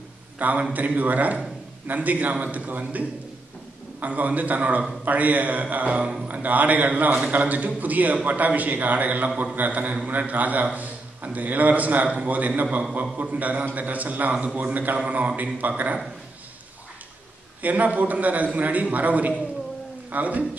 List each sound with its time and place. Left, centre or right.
0.4 s a man's voice: right
17.6 s a man's voice: right